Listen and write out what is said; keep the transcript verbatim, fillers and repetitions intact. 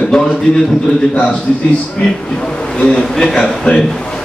দশ দিনের ভিতরে যেটা আসতেছে স্পিড ব্রেকার দেয়।